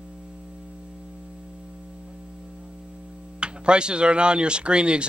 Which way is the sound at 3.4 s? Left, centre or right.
Right.